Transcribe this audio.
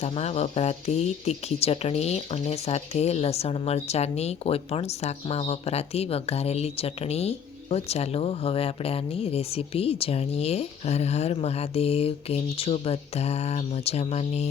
વપરાતી તીખી ચટણી અને સાથે લસણ મરચાંની કોઈપણ શાકમાં વપરાતી વઘારેલી ચટણી. તો ચાલો હવે આપણે આની રેસીપી જાણીએ. હર હર મહાદેવ, કેમ છો બધા? મજામાં ને?